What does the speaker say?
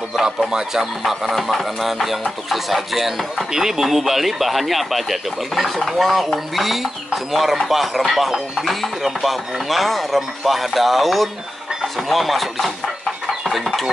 Beberapa macam makanan-makanan yang untuk sesajen. Ini bumbu Bali bahannya apa aja coba? Ini semua umbi, semua rempah-rempah umbi, rempah bunga, rempah daun, semua masuk di sini. Kencur.